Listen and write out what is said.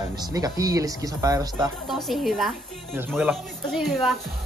Käynnissä. Mikä fiilis kisapäivästä? Tosi hyvä. Mitäs muilla? Tosi hyvä.